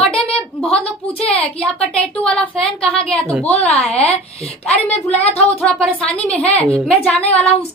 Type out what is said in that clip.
Birthday में बहुत लोग पूछे हैं कि आपका टैटू वाला फैन कहाँ गया, तो बोल रहा है अरे मैं बुलाया था, वो थोड़ा परेशानी में है, मैं जाने वाला हूँ।